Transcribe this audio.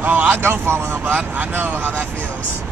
Oh, I don't follow him, but I know how that feels.